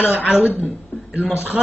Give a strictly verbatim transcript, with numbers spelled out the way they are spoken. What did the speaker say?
على على ودنه. المسخره.